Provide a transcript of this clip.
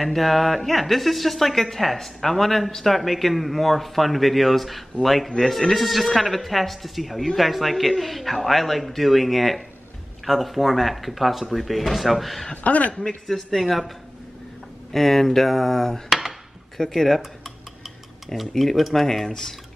And yeah, this is just like a test. I want to start making more fun videos like this. And this is just kind of a test to see how you guys like it, how I like doing it, how the format could possibly be. So I'm going to mix this thing up and cook it up and eat it with my hands.